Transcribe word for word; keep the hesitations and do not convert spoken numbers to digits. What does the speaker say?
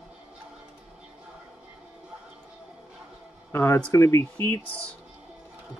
Uh, it's gonna be Heat.